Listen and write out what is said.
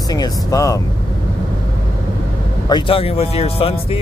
His thumb. Are you talking with your son, Steve?